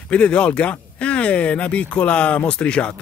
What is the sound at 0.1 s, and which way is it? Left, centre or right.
Speech, left.